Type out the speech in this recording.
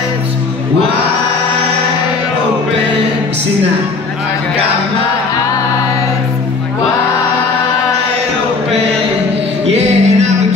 Wide open. Sing that. I got my eyes wide open. Yeah, and I've been